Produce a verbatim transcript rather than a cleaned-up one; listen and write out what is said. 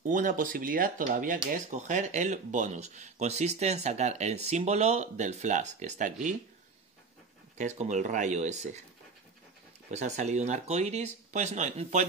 Una posibilidad todavía, que es coger el bonus. Consiste en sacar el símbolo del flash, que está aquí, que es como el rayo ese. Pues ha salido un arco iris, pues no, pues.